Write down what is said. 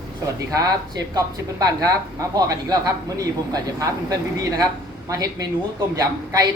สวัสดีครับเชฟก๊อฟเชฟบ้านๆครับมาพ้อกันอีกแล้วครับเมื่อนี้ผมก็จะพาเพื่อนๆพี่ๆนะครับ มาเฮ็ดเมนูต้มยำไก่